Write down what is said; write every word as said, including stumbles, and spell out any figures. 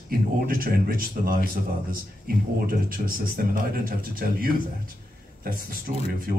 In order to enrich the lives of others, in order to assist them. And I don't have to tell you that. That's the story of your